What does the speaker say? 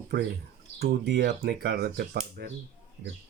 উপরে টু দিয়ে আপনি কাটাতে পারবেন।